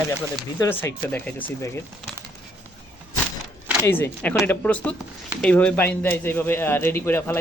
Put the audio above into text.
আমি আপনাদের ভিতরের সাইডটা দেখাইতেছি ব্যাগের। এই যে এখন এটা প্রস্তুত, এইভাবে বাইন দেয়, যেভাবে রেডি করে ফেলাই।